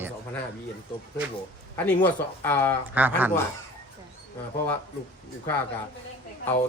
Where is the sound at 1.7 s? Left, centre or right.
Centre.